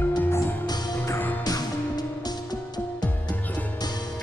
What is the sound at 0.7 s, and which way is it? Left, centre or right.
Music, left.